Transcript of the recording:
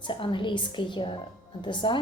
Це англійський дизайн.